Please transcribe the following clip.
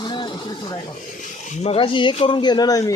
मगाशी हे करून गेलेलो आहे मी.